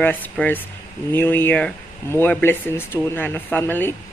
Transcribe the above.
Prosperous New Year. More blessings to unu and the family.